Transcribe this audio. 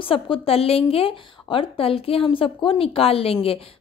सबको तल लेंगे और तल के हम सबको निकाल लेंगे।